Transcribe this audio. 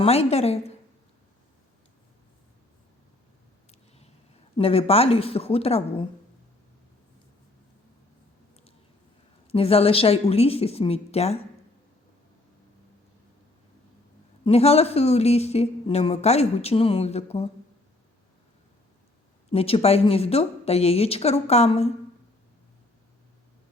Ламай дерев. Не випалюй суху траву. Не залишай у лісі сміття. Не галасуй у лісі, не вмикай гучну музику. Не чіпай гніздо та яєчка руками.